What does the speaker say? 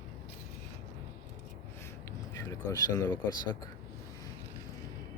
Şöyle karşıdan da bakarsak.